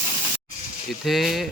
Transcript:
इथे.